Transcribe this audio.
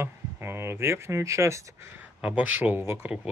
Верхнюю часть, обошел вокруг.